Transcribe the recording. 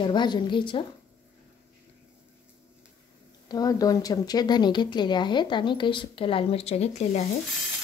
भाजून घ्यायचं. तर 2 चमचे धने घेतलेले आहेत आणि काही सुक्या लाल मिरच्या घेतलेल्या आहेत.